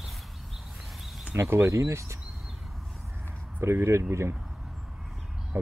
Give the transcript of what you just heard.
На калорийность. Проверять будем.